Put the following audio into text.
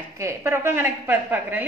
இப்போ ரொக்கம் கணக்கு பார்க்குறேன்.